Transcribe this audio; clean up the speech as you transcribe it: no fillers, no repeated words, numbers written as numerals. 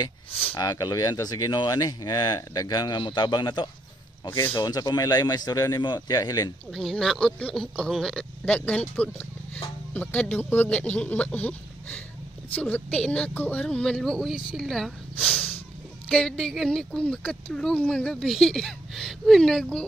Kaluyan ta sa Ginoo ani nga daghan nga motabang na to. Okay, so unsa pa may laing maistorya nimo, Tiya Helen? Manginaot lang ko nga daghan pud makadungog aning maong sulti na ko aron maluoy sila. Kay di gani ko makatulong mga gabi. Manago.